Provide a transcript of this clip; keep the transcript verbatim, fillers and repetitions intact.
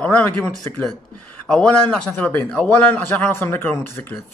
عمرنا ما نجيب موتوسيكلات. اولا عشان سببين، اولا عشان إحنا أصلا بنكره الموتوسيكلات.